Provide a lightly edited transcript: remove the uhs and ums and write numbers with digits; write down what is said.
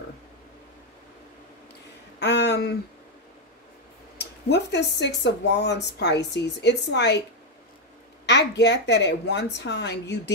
With the Six of Wands, Pisces, it's like, I get that at one time you